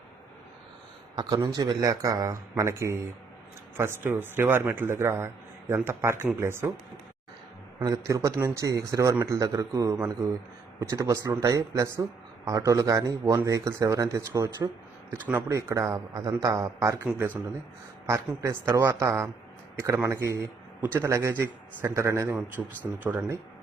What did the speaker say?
అక్కడ నుంచి వెళ్ళాక మనకి ఫస్ట్ శ్రీవారి మెట్ల దగ్గర ఇదంతా పార్కింగ్ ప్లేసు. మనకి తిరుపతి నుంచి శ్రీవారి మెట్ల దగ్గరకు మనకు ఉచిత బస్సులు ఉంటాయి. ప్లస్ ఆటోలు కానీ ఓన్ వెహికల్స్ ఎవరైనా తెచ్చుకోవచ్చు. తెచ్చుకున్నప్పుడు ఇక్కడ అదంతా పార్కింగ్ ప్లేస్ ఉంటుంది. పార్కింగ్ ప్లేస్ తర్వాత ఇక్కడ మనకి ఉచిత లగేజీ సెంటర్ అనేది చూపిస్తుంది చూడండి.